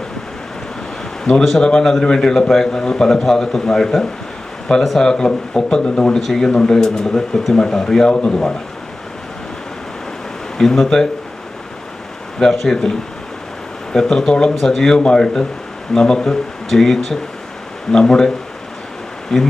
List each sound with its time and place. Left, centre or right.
1.2 s a man's voice: centre
5.0 s a man's voice: centre
10.6 s a man's voice: centre
12.4 s a man's voice: centre
13.9 s a man's voice: centre
14.5 s a man's voice: centre
19.3 s a man's voice: centre